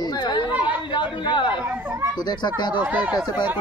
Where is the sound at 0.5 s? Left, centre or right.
Right.